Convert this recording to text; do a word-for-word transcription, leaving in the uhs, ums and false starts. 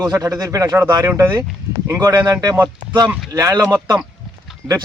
Thirty three feet నక్ష దారి ఉంటుంది. ఇంకోటి ఏంటంటే మొత్తం ల్యాండ్లో మొత్తం డ్రిప్.